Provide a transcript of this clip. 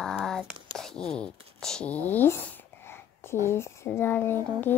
ये चीज़ डालेंगे।